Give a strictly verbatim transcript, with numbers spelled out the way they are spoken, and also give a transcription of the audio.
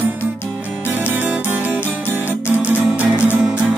(no speech)